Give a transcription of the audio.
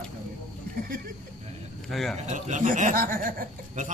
Saya.